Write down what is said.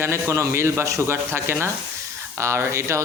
এখানে কোনো মিল্ক বা সুগার থাকে না। আর এটা।